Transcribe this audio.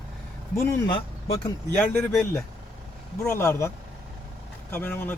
Bununla bakın yerleri belli. Buralardan kameraman.